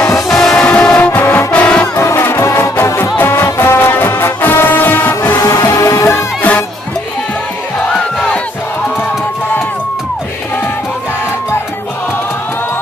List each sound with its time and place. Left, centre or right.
0.3 s music: centre
0.6 s music: centre
1.1 s brass instrument: left
1.5 s music: centre
2.0 s music: left
3.0 s music: left
5.4 s music: left